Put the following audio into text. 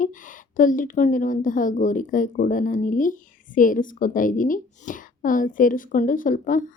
ತೊಳೆದಿಟ್ಕೊಂಡಿರುವಂತಹ ಗೋರಿಕಾಯಿ ಕೂಡ ನಾನಿಲ್ಲಿ ಸೇರಿಸ್ಕೊತಾ ಇದ್ದೀನಿ. ಸೇರಿಸ್ಕೊಂಡು ಸ್ವಲ್ಪ.